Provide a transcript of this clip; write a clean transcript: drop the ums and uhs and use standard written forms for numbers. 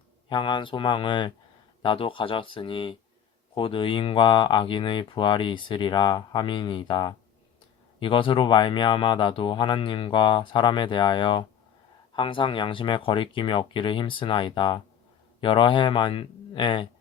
향한 소망을 나도 가졌으니 곧 의인과 악인의 부활이 있으리라 함이니이다. 이것으로 말미암아 나도 하나님과 사람에 대하여 항상 양심의 거리낌이 없기를 힘쓰나이다. 여러 해 만에.